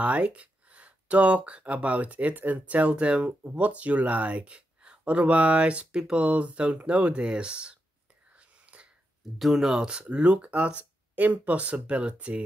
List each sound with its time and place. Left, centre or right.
0.0 s speech: right
5.9 s speech: centre
6.2 s speech: right
8.4 s whispering: right
9.4 s speech: centre; by 12.4 s right